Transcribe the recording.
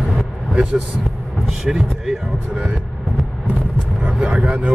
It's just a shitty day out today. I got no